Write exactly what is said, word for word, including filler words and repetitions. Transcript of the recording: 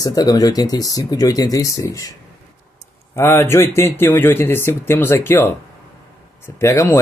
Sessenta gramas, de oitenta e cinco e de oitenta e seis. Ah, de oitenta e um e de oitenta e cinco temos aqui, ó. Você pega a moeda.